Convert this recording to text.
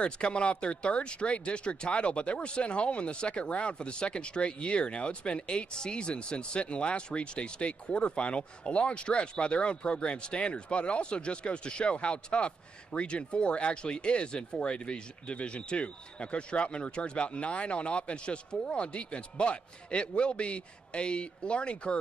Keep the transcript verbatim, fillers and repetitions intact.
It's coming off their third straight district title, but they were sent home in the second round for the second straight year. Now, it's been eight seasons since Sinton last reached a state quarterfinal, a long stretch by their own program standards, but it also just goes to show how tough Region four actually is in four A Division, Division two. Now, Coach Troutman returns about nine on offense, just four on defense, but it will be a learning curve.